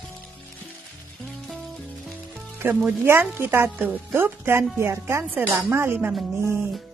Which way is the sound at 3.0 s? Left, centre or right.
Right.